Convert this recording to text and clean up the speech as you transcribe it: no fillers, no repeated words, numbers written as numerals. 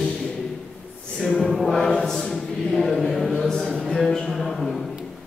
C'est pourquoi je supplie la bienheureuse Vierge Marie,